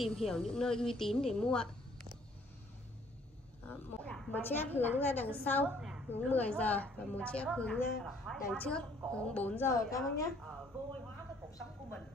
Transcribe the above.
Tìm hiểu những nơi uy tín để mua. Một chiếc hướng ra đằng sau hướng 10 giờ và một chiếc hướng ra đằng trước hướng 4 giờ các bác nhé.